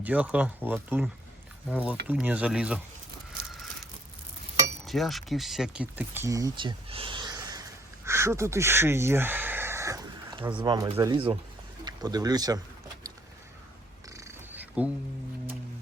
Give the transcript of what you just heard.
Дяха, латунь. Ну, латунь і залізо. Тяжкі всякі такі эти. Що тут іще є? З вами залізо. Подивлюся. У.